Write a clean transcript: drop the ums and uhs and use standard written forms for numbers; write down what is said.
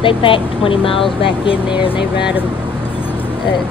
They pack 20 miles back in there and they ride them.